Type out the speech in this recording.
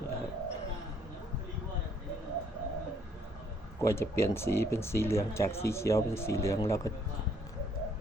กว่าจะเปลี่ยนสีเป็นสีเหลืองจากสีเขียวเป็นสีเหลืองเราก็